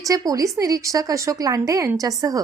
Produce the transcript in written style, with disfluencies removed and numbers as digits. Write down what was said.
चे पोलीस निरीक्षक अशोक लांडे यांच्यासह.